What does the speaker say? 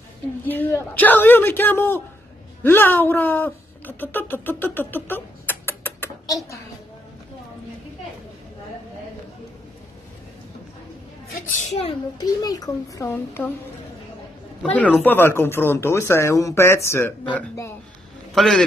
Ciao, io mi chiamo Laura. E dai. Facciamo prima il confronto. Ma quello non puoi fare il confronto, questo è un pezzo. Vabbè. Falli vedere.